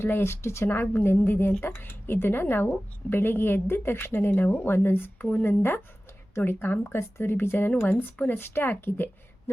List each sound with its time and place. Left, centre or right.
0.0 s a woman's voice: left